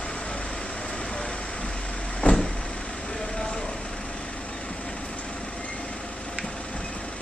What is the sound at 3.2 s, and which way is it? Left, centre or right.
Vehicle, left.